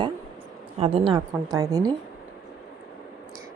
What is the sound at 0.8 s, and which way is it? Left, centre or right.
A woman's voice, right.